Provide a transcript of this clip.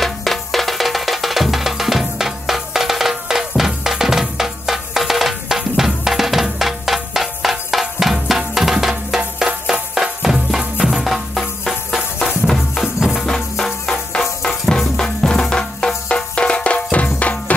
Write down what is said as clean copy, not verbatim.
(no speech)